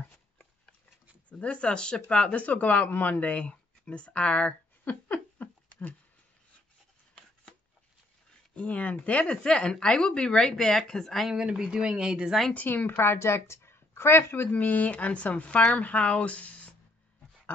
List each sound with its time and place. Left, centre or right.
1.3 s speech: left
2.4 s speech: left
4.8 s a sound: left
8.5 s speech: left
9.4 s speech: centre
11.3 s speech: centre
12.6 s a woman's voice: left
14.5 s speech: left